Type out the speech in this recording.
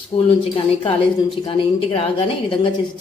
School నుంచి కానీ college నుంచి కానీ ఇంటికి రాగానే ఈ విధంగా చేసి.